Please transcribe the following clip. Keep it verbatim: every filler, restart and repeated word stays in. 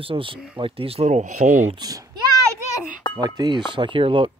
Those, like these little holds. Yeah, I did. Like these. Like here, look.